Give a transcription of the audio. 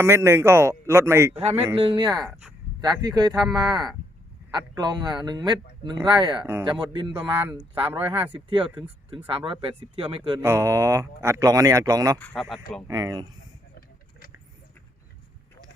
เม็ดหนึ่งก็ลดมาอีก ถ้าเม็ดหนึ่งเนี่ย จากที่เคยทำมา อัดกล่องอ่ะ1 เม็ด1 ไร่อ่ะจะหมดดินประมาณ 350 เที่ยวถึง 380 เที่ยวไม่เกินนี้ อ๋ออัดกล่องอันนี้อัดกล่องเนาะ ครับอัดกล่อง อืม